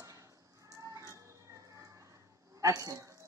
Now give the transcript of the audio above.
Action.